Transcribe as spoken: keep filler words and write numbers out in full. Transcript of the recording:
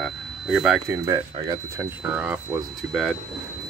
I'll get back to you in a bit. I got the tensioner off, wasn't too bad.